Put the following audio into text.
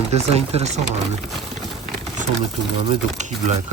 Będę zainteresowany. Co my tu mamy do kibla?